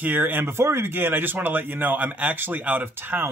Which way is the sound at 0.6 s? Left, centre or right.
Right.